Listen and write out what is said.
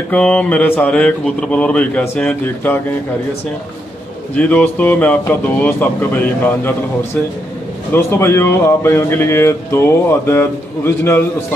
मेरे सारे कबूतर परवर भाई कैसे हैं? ठीक ठाक हैं, खैरियत से हैं? जी दोस्तों, मैं आपका दोस्त आपका भाई इमरान जाट लाहौर से। दोस्तों भाइयों, आप भाइयों के लिए दो अदद ओरिजिनल।